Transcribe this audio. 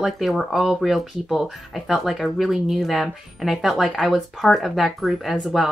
Like they were all real people. I felt like I really knew them, and I felt like I was part of that group as well.